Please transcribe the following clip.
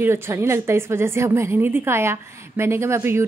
अच्छा नहीं लगता, इस वजह से अब मैंने नहीं दिखाया। मैंने कहा मैं अपनी।